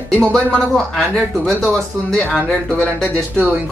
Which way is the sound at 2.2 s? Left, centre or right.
Centre.